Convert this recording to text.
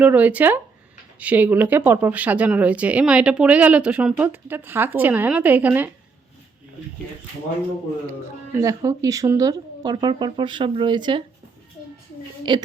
রয়েছে সেইগুলোকে পরপর সাজানো রয়েছে। এ মা, এটা পড়ে গেল তো সম্পদ, এটা থাকছে না জানো তো এখানে। দেখো কি সুন্দর পরপর পরপর সব রয়েছে। এতে।